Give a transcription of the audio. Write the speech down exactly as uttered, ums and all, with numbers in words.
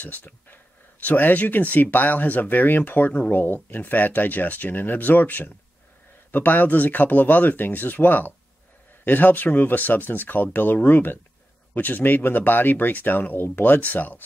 System. So as you can see, bile has a very important role in fat digestion and absorption. But bile does a couple of other things as well. It helps remove a substance called bilirubin, which is made when the body breaks down old blood cells.